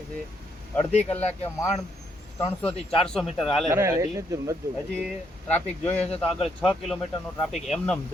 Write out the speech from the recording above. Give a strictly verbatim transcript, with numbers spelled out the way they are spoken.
છે. અડધી કલાકે માંડ ત્રણસો થી ચારસો મીટર હાલે છે ગાડી. હજી ટ્રાફિક જોઈએ છે તો આગળ છ કિલોમીટરનું ટ્રાફિક એમનેમ.